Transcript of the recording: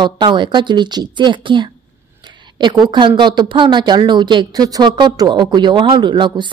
Tau es koj cia li tsim txiaj kiag. Es kuv khaws nkaus tus phauj no cov lus ces txhua txhua kauj ruam uas kuv yuav ua hauj lwm los kuv